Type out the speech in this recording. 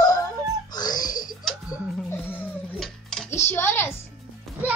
Еще раз? Да.